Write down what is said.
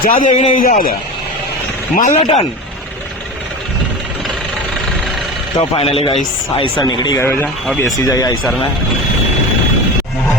જા દે, નહીં જા દે, માલ ટન. તો ફાઇનલી ગાઈસ, આઈસર નીકળી ગયો છે. હવે બેસી જઈએ આઈસરમાં.